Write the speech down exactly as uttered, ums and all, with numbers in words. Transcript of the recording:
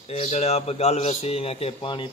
ये जड़े आप गल वसी मैं के पानी।